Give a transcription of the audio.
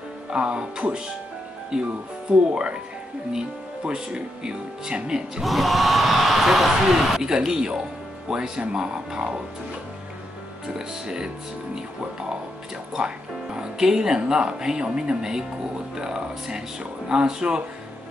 Push you forward，你 push you 前面前面，这个是一个理由，为什么跑这个鞋子你会跑比较快？Galen Rupp 很有名的美国的选手，那说。